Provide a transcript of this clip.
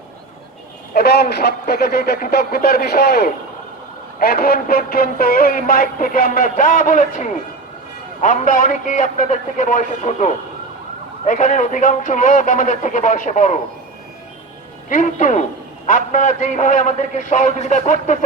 এবং সব থেকে যেটা কৃতজ্ঞতার বিষয়, এখন পর্যন্ত এই মাইক থেকে আমরা যা বলেছি, আমরা অনেকেই আপনাদের থেকে বয়সে ছোট, এখানে অধিকাংশ লোক আমাদের থেকে বয়সে বড়, কিন্তু আপনারা যেইভাবে আমাদেরকে সহযোগিতা করতেছেন।